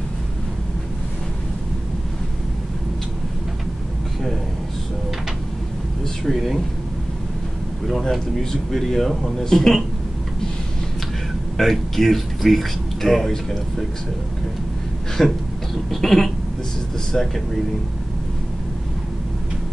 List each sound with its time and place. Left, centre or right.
6.2 s speech: centre
8.0 s speech: centre
11.5 s speech: centre
15.2 s speech: centre